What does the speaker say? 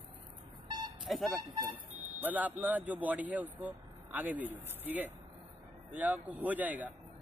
ऐसा प्रैक्टिस करो, मतलब अपना जो बॉडी है उसको आगे भेजो, ठीक है। तो जब आपको हो जाएगा।